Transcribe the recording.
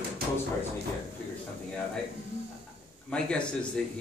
Postcards, maybe I can figure something out. My guess is that he.